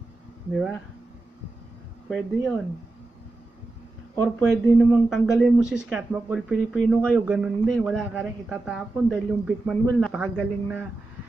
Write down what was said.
Di ba? Pwede yon. Or pwede namang tanggalin mo si Scott, mag-all Filipino kayo, ganun din. Wala ka rin itatapon dahil yung Vic Manuel napakagaling na.